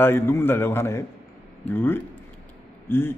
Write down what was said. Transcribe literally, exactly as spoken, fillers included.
이 눈물 날려고 하네. 이.